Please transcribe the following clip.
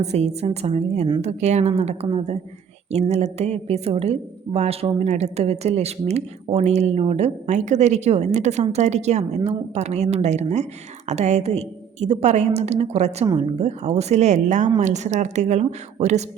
Season 7-ൽ എന്തൊക്കെയാണ് നടക്കുന്നത്? ഇന്നലത്തെ എപ്പിസോഡിൽ വാഷ്റൂമിനടുത്ത് വെച്ച് ലക്ഷ്മി ഒണിയലിനോട് മൈക്ക് ധരിക്കോ, എന്നിട്ട് സംസാരിക്കാം എന്ന് പറയുന്നുണ്ടായിരുന്നേ. അതായത് ഇത് പറയുന്നതിന് കുറച്ച് മുൻപ് ഹൗസിലെ എല്ലാ മത്സരാർത്ഥികളും ഒരു